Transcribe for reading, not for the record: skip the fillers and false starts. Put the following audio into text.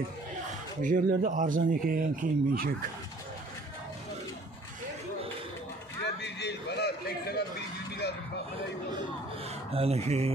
Bul jerlerde arzan eken kiyim-kenshek. Ánekey.